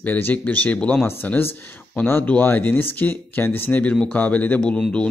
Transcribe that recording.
Verecek bir şey bulamazsanız ona dua ediniz ki kendisine bir mukabelede bulunduğunu.